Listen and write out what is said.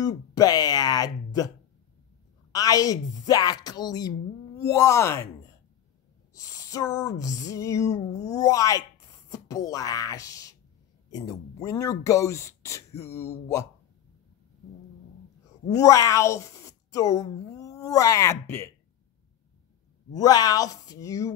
Bad. I exactly won. Serves you right, Splash. And the winner goes to Ralph the Rabbit. Ralph, you